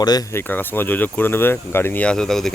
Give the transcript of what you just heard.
পরে এই কাকার সঙ্গে যোগাযোগ করে নেবে, গাড়ি নিয়ে আসবে তাকে দেখে।